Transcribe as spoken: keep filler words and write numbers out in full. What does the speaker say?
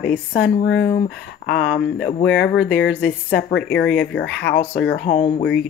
A sunroom, um, wherever there's a separate area of your house or your home where you